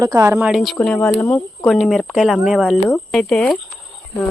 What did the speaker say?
కారం ఆడించుకునే వాళ్ళము, కొన్ని మిరపకాయలు అమ్మేవాళ్ళు. అయితే.